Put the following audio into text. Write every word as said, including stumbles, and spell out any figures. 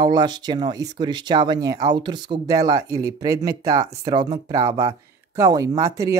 Neovlašćeno iskorišćavanje autorskog dela ili predmeta srodnog prava, kao i materijalno.